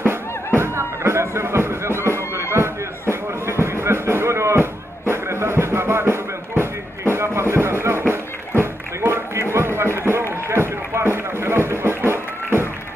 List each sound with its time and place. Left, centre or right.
0.0 s music: right